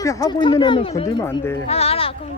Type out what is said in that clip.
하고 있는 애는 건들면 안 돼. 잘 알아. 그럼.